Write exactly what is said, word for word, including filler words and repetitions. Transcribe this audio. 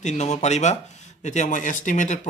তিনি নম্বৰ পাৰিবা। এতিয়া মই এষ্টিমেটেড।